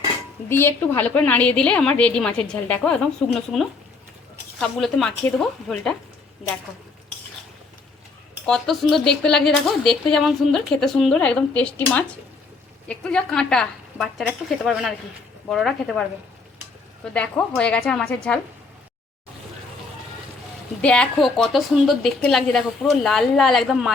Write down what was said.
দিয়ে একটু ভালো করে নাড়িয়ে দিলে আমার রেডি মাছের ঝাল। দেখো একদম শুকনো শুকনো, সবগুলোতে মাখিয়ে দেবো ঝোলটা। দেখো কত সুন্দর দেখতে লাগছে, দেখো দেখতে যেমন সুন্দর খেতে সুন্দর, একদম টেস্টি মাছ। একটু যা কাঁটা, বাচ্চারা একটু খেতে পারবে না আর কি, বড়রা খেতে পারবে। তো দেখো হয়ে গেছে আমার মাছের ঝাল। দেখো কত সুন্দর দেখতে লাগছে, দেখো পুরো লাল লাল একদম।